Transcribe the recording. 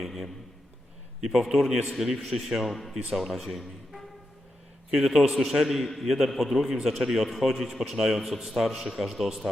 I powtórnie schyliwszy się, pisał na ziemi. Kiedy to usłyszeli, jeden po drugim zaczęli odchodzić, poczynając od starszych aż do ostatnich.